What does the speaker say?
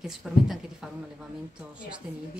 Che ci permette anche di fare un allevamento sostenibile.